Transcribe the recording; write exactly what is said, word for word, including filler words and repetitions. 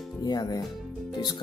ये आ गया। तो इसका।